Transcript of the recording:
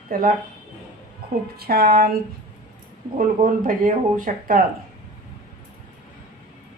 त्याला खूप छान गोल गोल भजे होऊ शकतात.